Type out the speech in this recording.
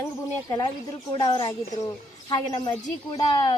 ರಂಗಭೂಮಿಯ ಕಲಾವಿದರು ಕೂಡ ಅವರಾಗಿದ್ದರು. ಹಾಗೆ ನಮ್ಮ ಅಜ್ಜಿ ಕೂಡ.